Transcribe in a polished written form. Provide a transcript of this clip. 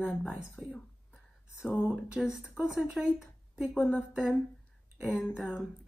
Advice for you. So just concentrate, pick one of them, and